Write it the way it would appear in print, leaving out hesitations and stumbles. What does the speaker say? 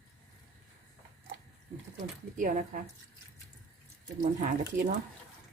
ทุกคนนิดเดียวนะคะ เป็นเหมือนหางกะทิเนาะ